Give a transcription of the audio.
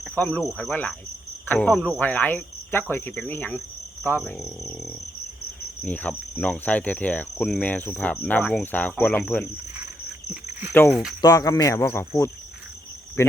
ความรู้ข่อยว่าหลายคันความรู้ข่อยหลายจักข่อยสิเป็นอีหยังต่อไป โอ้ นี่ครับน้องไส้แท้ๆคุณแม่สุภาพนามวงศาครัวลำเพิ่น เจ้าต่อกับแม่บ่ก็พูด เป็น